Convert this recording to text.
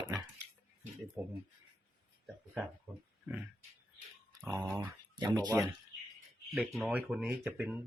เดี๋ยวผมจะประกาศคน อ๋อ ยังไม่เขียน เด็กน้อยคนนี้จะเป็น